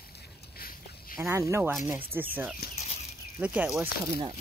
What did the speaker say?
And I know I messed this up. Look at what's coming up.